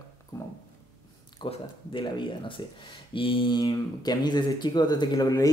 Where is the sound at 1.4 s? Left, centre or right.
Left.